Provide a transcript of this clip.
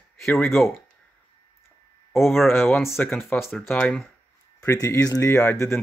Here we go. Over a 1 second faster time, pretty easily. I didn't